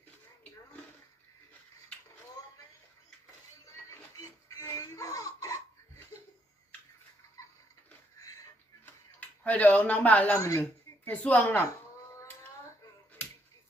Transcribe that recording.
ค่อยได้ออกนอกบ้านแล้วมื้อนี้ไปส่วงแล้ว